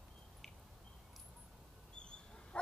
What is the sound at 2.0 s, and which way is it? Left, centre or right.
Dog, left.